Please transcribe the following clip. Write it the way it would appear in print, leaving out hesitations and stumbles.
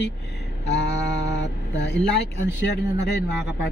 At i-like and share nyo na rin mga kapartner.